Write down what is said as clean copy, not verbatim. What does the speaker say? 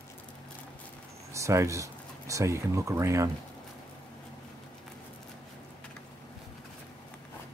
Saves so you can look around.